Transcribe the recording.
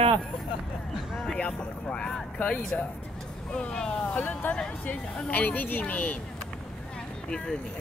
那也要跑得快啊。可以的。反正他在写想。哎，你第几名？第四名。